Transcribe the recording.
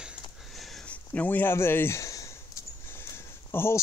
And we have a whole